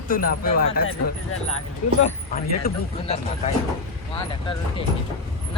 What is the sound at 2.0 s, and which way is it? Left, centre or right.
Speech, left.